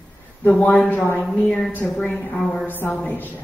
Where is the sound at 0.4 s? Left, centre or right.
Centre.